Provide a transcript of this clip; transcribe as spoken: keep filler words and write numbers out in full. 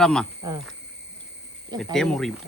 അമ്മ വെട്ടിയേ മുറിയും.